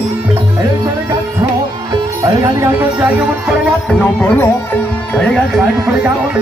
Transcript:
Ayo balik. Ayo kali kali para wadya bala. Ayo kan saya mereka.